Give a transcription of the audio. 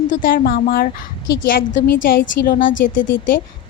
কিন্তু তার মামার কি একদমই চাইছিল না যেতে দিতে।